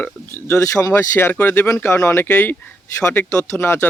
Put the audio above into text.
যদি সম্ভব হয় শেয়ার করে দিবেন, কারণ অনেকেই সঠিক তথ্য না জানা।